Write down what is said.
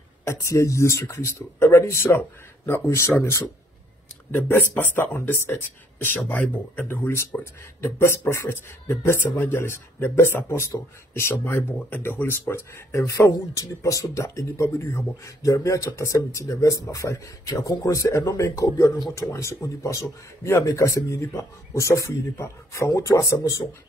Atia Yesu Kristo. Awurade nhyira wo na ɔnhyira me so. The best pastor on this earth is your Bible and the Holy Spirit. The best prophet, the best evangelist, the best apostle is your Bible and the Holy Spirit. Ɛmfa ho nto nipa so da, nipa bɛdi hwɛmɔ. Jeremiah chapter 17, the verse number 5. Twerɛ Kronkron sɛ ɛnome nka obi a ɔde ne ho to wɔn so onipa so. Mi a meka sɛ meyɛ nipa, osɔfo yɛ nipa. Fa ho to asɛm no so.